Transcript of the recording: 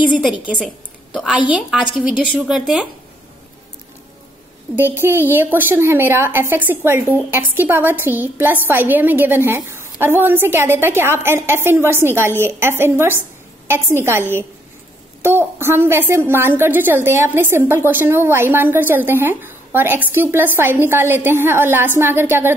Easy तरीके से। तो आइए आज की वीडियो शुरू करते हैं। देखिए ये क्वेश्चन है मेरा f x equal to x की पावर 3 प्लस 5, ये हमें गिवन है और वो हमसे क्या देता है कि आप एफ इनवर्स निकालिए, F inverse x निकालिए। तो हम वैसे मानकर जो चलते हैं अपने सिंपल क्वेश्चन में वो y मानकर चलते हैं और x cube plus 5 निकाल लेते हैं और लास्ट में आकर क्या करते